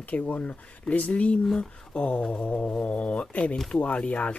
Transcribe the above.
Anche con le slim o eventuali altri.